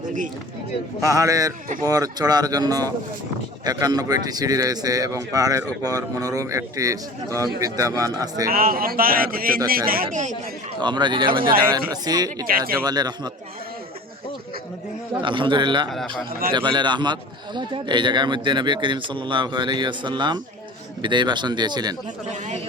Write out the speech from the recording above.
পাহাড়ের উপর চড়ার জন্য 91টি সিঁড়ি রয়েছে এবং পাহাড়ের উপর মনোরম একটি স্তর বিদ্যমান আছে, যার উচ্চতা 4 মিটার। তো আমরা যে জায়গার মধ্যে দাঁড়ায় আছি এটা জবালে রহমত। আলহামদুলিল্লাহ, জবালে রহমত। এই জায়গার মধ্যে নবী করিম সাল্লাল্লাহু আলাইহি ওয়াসাল্লাম বিদায়ী ভাষণ দিয়েছিলেন।